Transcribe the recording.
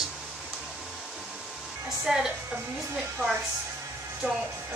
I said amusement parks don't.